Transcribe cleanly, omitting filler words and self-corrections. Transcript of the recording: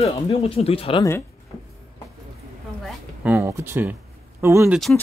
안 배운 거 치고 되게 잘하네. 그런가요? 어, 그치. 오늘 근데 칭찬.